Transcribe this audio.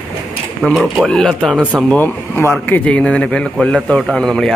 നമ്മൾ കൊല്ലത്താണ് സംഭവം വർക്ക് ചെയ്യുന്നതിന്റെ പേരിൽ കൊല്ലത്തോട്ടാണ് നമ്മൾ.